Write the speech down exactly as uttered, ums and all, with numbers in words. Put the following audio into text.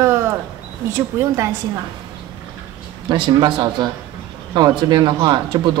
这你就不用担心了。那行吧，嫂子，那我这边的话就不多。